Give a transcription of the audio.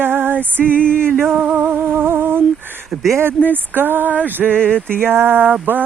Я силен, бедный скажет: я.